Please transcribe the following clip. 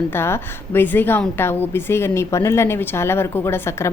అంతా బిజీగా ఉంటావు. బిజీగా నీ పనులు అనేవి చాలా వరకు కూడా సక్రమంగా.